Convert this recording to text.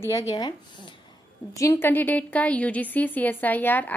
दिया गया है। जिन कैंडिडेट का UGC, CSIR,